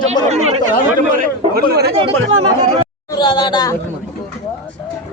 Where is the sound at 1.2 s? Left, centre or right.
Right.